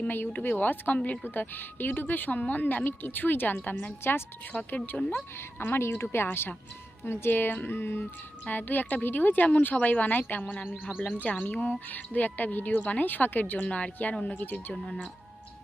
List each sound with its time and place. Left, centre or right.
0.0 s speech: left
4.0 s speech: left
4.5 s speech: centre
4.9 s speech: left
5.7 s speech: left
13.6 s speech: centre